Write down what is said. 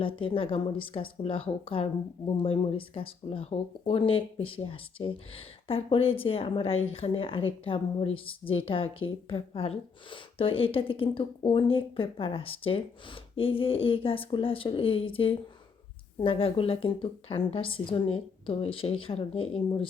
নাগামরিচ গাছগুলা হোক আর বোম্বাই মরিচ গাছগুলা হোক, অনেক বেশি আসছে। তারপরে যে আমার এখানে আরেকটা মরিচ যেটা কি পেপার, তো এটাতে কিন্তু অনেক পেপার আসছে। এই যে এই গাছগুলো আসলে এই যে নাগাগুলা কিন্তু ঠান্ডার সিজনে, তো সেই কারণে এই মরিচ।